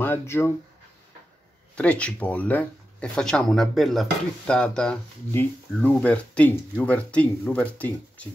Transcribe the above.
Formaggio, 3 cipolle e facciamo una bella frittata di louvertin, si